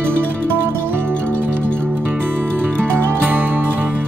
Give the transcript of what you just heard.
(no speech)